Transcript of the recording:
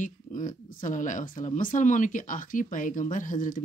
صلی اللہ علیہ وسلم۔ مسلمانوں کے آخری پیغمبر حضرت۔